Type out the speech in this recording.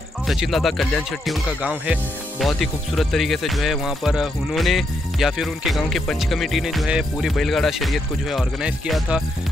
सचिन दादा कल्याण शेट्टी उनका गांव है। बहुत ही खूबसूरत तरीके से जो है वहाँ पर उन्होंने या फिर उनके गांव के पंच कमेटी ने जो है पूरी बैलगाड़ा शरीयत को जो है ऑर्गेनाइज़ किया था।